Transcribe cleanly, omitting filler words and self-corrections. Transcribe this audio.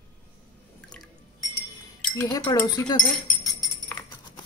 ये है पड़ोसी का घर।